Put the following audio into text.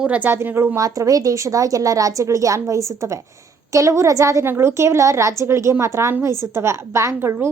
ರಜಾದಿನಗಳು ಮಾತ್ರವೇ ದೇಶದ ಎಲ್ಲ ರಾಜ್ಯಗಳಿಗೆ ಅನ್ವಯಿಸುತ್ತವೆ. ಕೆಲವು ರಜಾದಿನಗಳು ಕೇವಲ ರಾಜ್ಯಗಳಿಗೆ ಮಾತ್ರ ಅನ್ವಯಿಸುತ್ತವೆ. ಬ್ಯಾಂಕ್ಗಳು.